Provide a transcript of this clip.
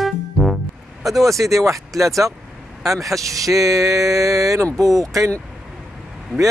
هادو سيدي واحد ثلاثة محششين مبوقين.